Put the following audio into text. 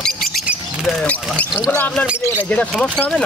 ওগুলো আপনার মিলে যাবে, যেটা সমস্যা হবে না।